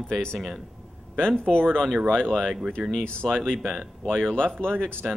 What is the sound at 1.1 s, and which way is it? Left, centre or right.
Speech, centre.